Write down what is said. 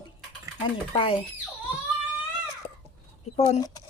อันนี้ไป พริกป่น